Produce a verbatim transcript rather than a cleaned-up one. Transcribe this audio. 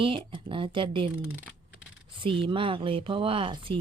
นะจะเด่น สีมากเลยเพราะว่าสี